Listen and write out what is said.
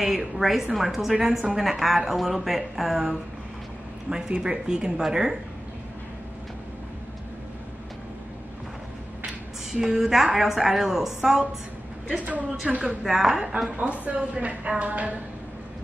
My rice and lentils are done, so I'm gonna add a little bit of my favorite vegan butter to that. I also added a little salt, just a little chunk of that. I'm also gonna add